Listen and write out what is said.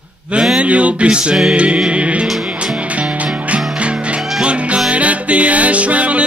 Then you'll be safe. One night at the ashram.